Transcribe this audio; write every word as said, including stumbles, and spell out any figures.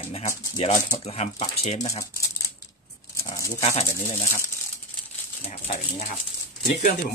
นะครับ เดี๋ยวเราทำปรับ shape นะครับ ลูกค้าใส่แบบนี้เลยนะครับ นะครับ ใส่แบบนี้นะครับ ทีนี้เครื่องที่ผม